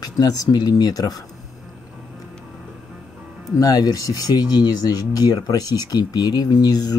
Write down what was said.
15 миллиметров. На аверсе в середине, значит, герб Российской империи, внизу